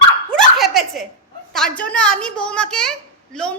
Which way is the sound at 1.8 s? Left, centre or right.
Centre.